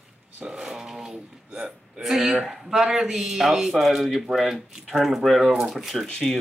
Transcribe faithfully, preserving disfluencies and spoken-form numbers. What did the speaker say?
So that So you there. butter the... Outside of your bread, turn the bread over and put your cheese.